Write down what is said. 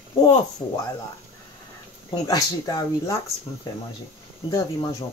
Pwòp fou a la. Pou m ka chita relax pou m fè manje. M te anvi manje yon.